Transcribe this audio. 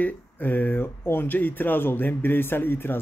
Onca itiraz oldu. Hem bireysel itiraz.